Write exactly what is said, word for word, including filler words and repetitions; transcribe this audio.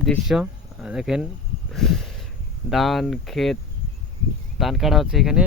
দৃশ্য দেখেন, ধান ক্ষেত, ধান কাটা হচ্ছে এখানে।